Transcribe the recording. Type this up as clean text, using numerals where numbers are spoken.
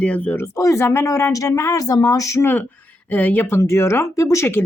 Yazıyoruz. O yüzden ben öğrencilerime her zaman şunu yapın diyorum ve bu şekilde.